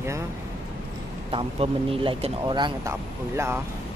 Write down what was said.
Ya. Tanpa menilaikan orang, tak apalah.